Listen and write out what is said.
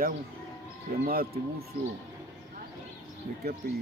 Se llamaba Tiburcio de Quepe.